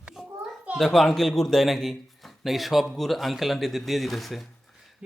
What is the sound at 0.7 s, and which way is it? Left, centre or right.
A man's voice, centre.